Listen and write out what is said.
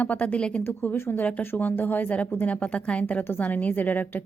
পাতা দিলে কিন্তু খুবই সুন্দর একটা সুগন্ধ হয়। যারা পুদিনা পাতা খান তারা তো জানেনই যে এটার একটা